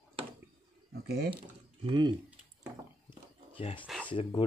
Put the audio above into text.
Okay. Yes, this is a good.